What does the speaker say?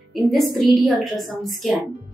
In this 3D ultrasound scan,